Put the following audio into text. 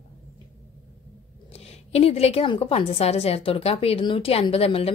ഇനി ഇതിലേക്ക് നമുക്ക് പഞ്ചസാര ചേർത്ത് കൊടുക്കാം. അപ്പോൾ 250 ml.